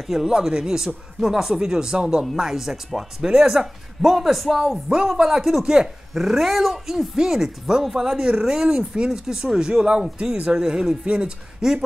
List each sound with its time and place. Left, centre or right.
0.0 s speech: centre